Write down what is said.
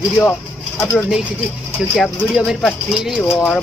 Video upload नहीं की थी, क्योंकि अब वीडियो मेरे पास थी नहीं और।